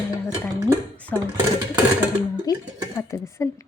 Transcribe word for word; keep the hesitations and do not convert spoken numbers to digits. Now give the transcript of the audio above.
அளவு தண்ணி, சால்ட் போட்டு குக்கரை மூடி பத்து விசில்.